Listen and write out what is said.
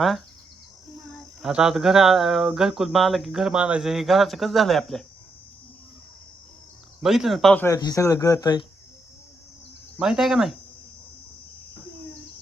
हा, आता आता घरकुल मारलं की घर बांधायचं. हे घराचं कसं झालंय आपल्या? बघितलं ना, पावसाळ्यात हे सगळं गळत आहे, माहित आहे का नाही?